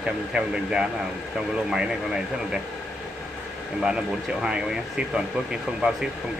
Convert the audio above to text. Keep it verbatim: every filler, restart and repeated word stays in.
Theo đánh giá là trong cái lô máy này con này rất là đẹp. Em bán là bốn triệu hai các bác nhé, ship toàn quốc nhưng không bao ship, không.